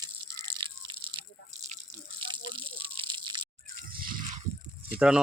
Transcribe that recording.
मित्रांनो.